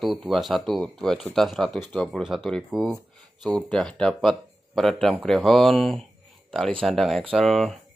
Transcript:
121, 2.121.000 sudah dapat peredam Greyhound, tali sandang Excel.